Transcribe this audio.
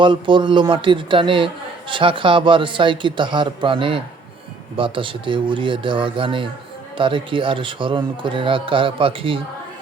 পড়ল মাটির টানে, শাখা আবার চাই কি তাহার প্রাণে? বাতাসেতে উড়িয়ে দেওয়া গানে তারে কি আর স্মরণ করে রাখা পাখি?